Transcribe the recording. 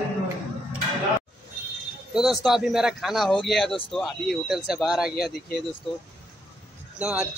तो दोस्तों अभी मेरा खाना हो गया दोस्तों, अभी होटल से बाहर आ गया। देखिए दोस्तों इतना।